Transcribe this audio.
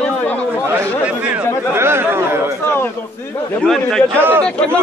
Johan, ta gueule.